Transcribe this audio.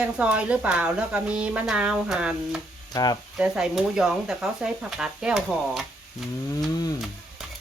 งซอยหรือเปล่า แล้วก็มีมะนาวหั่น ครับ แต่ใส่หมูหยองแต่เขาใช้ผักกาดแก้วห่อ อืม